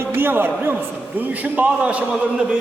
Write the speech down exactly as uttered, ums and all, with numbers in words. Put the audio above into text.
Niye var biliyor musun? Dövüşün bazı aşamalarında.